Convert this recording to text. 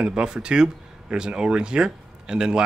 In the buffer tube, there's an O-ring here, and then